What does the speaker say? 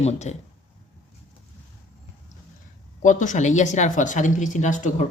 মধ্যে। কত সালে ইয়াসির আরাফাত স্বাধীন ফিলিস্তিন রাষ্ট্র